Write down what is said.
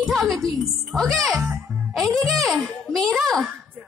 হবে প্লিজ। ওকে, এইদিকে মেয়েরা।